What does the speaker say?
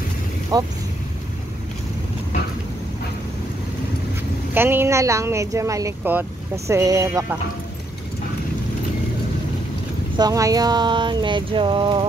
Oops. Kanina lang medyo malikot kasi baka. So ngayon medyo